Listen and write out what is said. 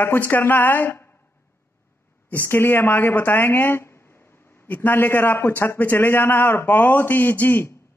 कुछ करना है इसके लिए हम आगे बताएंगे। इतना लेकर आपको छत पे चले जाना है और बहुत ही इजी।